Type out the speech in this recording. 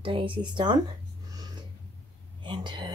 Daisy's done, and her.